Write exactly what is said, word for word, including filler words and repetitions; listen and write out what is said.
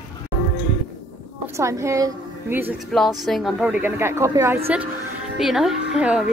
Half time here, music's blasting. I'm probably going to get copyrighted, but you know, here we